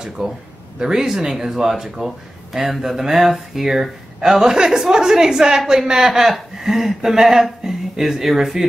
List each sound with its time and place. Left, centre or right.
0.2 s speech: centre